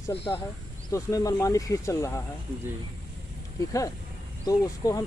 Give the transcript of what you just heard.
चलता है तो उसमें मनमानी फीस चल रहा है जी, ठीक है। तो उसको हम।